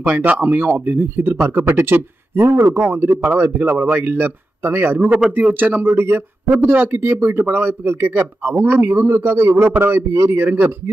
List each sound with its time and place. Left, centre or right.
0.0 s speech: right
10.1 s speech: right
10.4 s speech: right